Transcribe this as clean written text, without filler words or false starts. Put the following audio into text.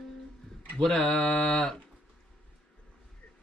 What up?